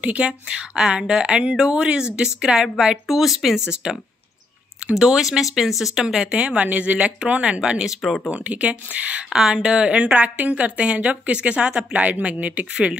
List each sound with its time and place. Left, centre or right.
0.0 s a woman's voice: right
3.1 s a woman's voice: centre; by 7.6 s right
7.6 s speech: centre
8.3 s a woman's voice: right
9.3 s a woman's voice: centre; by 12.6 s right